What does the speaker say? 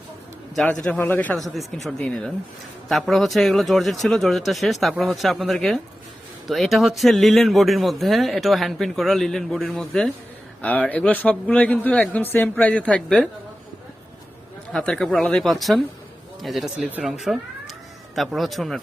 যারা যেটা ভালো লাগে সাথে সাথে স্ক্রিনশট দিয়ে নেবেন। তারপরে হচ্ছে এগুলো জর্জেট ছিল, জর্জেটটা শেষ। তারপরে হচ্ছে আপনাদেরকে তো এটা হচ্ছে লিলেন বডির মধ্যে, এটাও হ্যান্ড প্রিন্ট করা লিলেন বডির মধ্যে। আর এগুলো সবগুলোই কিন্তু একদম সেম প্রাইসে থাকবে। হাতের কাপড় আলাদাই পাচ্ছেন, এই যেটা স্লিভসের অংশ। তারপর হচ্ছে ওড়নাটা।